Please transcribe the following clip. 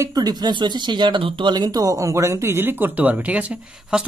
একটু ডিফারেন্স রয়েছে, সেই জায়গাটা ধরতে পারলে কিন্তু অঙ্কটা কিন্তু ইজিলি করতে পারবে, ঠিক আছে। ফার্স্ট।